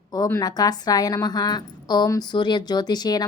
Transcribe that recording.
ఓం నకాస్రాయ నమః. ఓం సూర్యజ్యోతిషే.